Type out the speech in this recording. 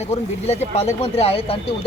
करून बीड जिल्ह्याचे पालकमंत्री आहेत आणि ते उद्या.